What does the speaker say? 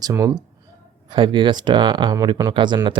হচ্ছে মূল। 5 গিগাসটা আহামরি কোনো কাজের না।